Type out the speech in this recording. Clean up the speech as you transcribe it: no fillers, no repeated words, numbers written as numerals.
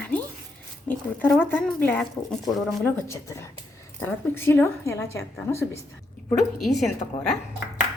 కానీ మీకు తర్వాత బ్లాక్ ఇంకో రంగులోకి వచ్చేస్తుంది అన్నమాట. తర్వాత మిక్సీలో ఎలా చేస్తానో చూపిస్తాను. ఇప్పుడు ఈ చింతకూర.